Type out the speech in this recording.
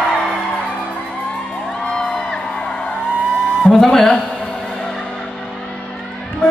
Sama-sama ya.